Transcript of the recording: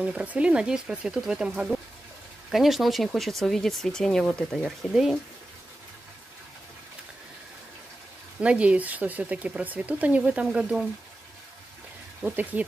Не процвели, надеюсь, процветут в этом году. Конечно, очень хочется увидеть цветение вот этой орхидеи. Надеюсь, что все-таки процветут они в этом году. Вот такие.